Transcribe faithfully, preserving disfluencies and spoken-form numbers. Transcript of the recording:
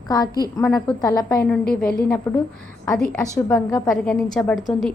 కాకి మనకు తలపై నుండి వెళ్ళినప్పుడు అది అశుభంగా పరిగణించబడుతుంది.